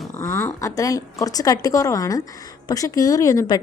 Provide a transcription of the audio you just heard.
അത്രയും കുറച്ച് കട്ടി കുറവാണ്, പക്ഷെ കീറിയൊന്നും.